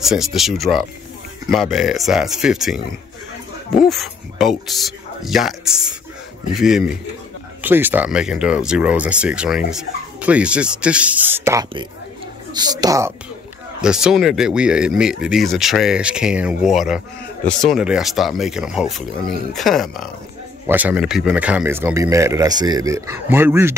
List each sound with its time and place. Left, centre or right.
0.0 s speech: centre
3.8 s speech: centre
13.7 s speech: centre